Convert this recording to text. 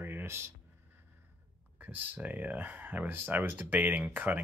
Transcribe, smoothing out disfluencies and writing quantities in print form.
Because I was debating cutting.